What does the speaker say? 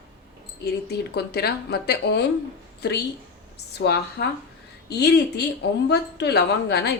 ಈ ರೀತಿ ಹಿಡ್ಕೊತೀರಾ. ಮತ್ತು ಓಂ ತ್ರೀ ಸ್ವಾಹ. ಈ ರೀತಿ 9 ಲವಂಗನ.